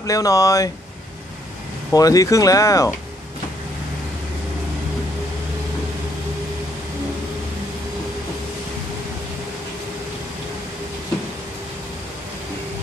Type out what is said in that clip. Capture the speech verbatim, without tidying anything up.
เร็วหน่อย หกนาทีครึ่งแล้ว